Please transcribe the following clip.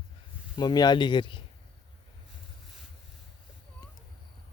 Mummy आली घरी.